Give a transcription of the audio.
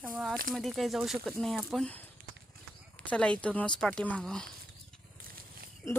त्यामुळे आतमध्ये काही जाऊ शकत नाही आपण. चला, इथूनच पाठीमागं.